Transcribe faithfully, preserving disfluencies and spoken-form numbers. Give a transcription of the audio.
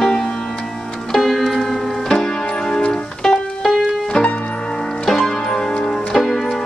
(no speech)